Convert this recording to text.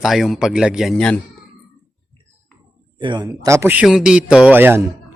Tayong paglagyan yan. Ayun. Tapos yung dito, ayan.